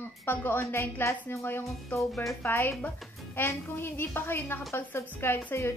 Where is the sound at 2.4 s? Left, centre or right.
Left.